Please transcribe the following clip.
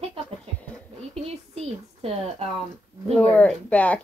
Pick up a chicken. But you can use seeds to lure it back.